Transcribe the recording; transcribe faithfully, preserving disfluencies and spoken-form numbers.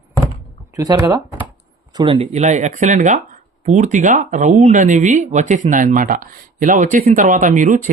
చూసారు కదా, చూడండి ఇలా ఎక్సలెంట్గా పూర్తిగా రౌండ్ అనేవి వచ్చేసింది అనమాట. ఇలా వచ్చేసిన తర్వాత మీరు.